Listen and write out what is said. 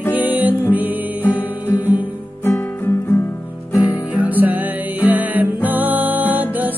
In me. They all say I'm not the